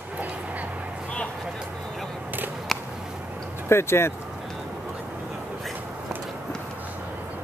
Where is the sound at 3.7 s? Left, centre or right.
Left.